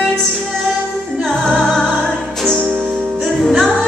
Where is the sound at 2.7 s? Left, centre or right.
Right.